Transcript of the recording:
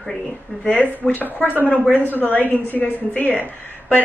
Pretty. This, which of course I'm gonna wear this with a legging so you guys can see it. But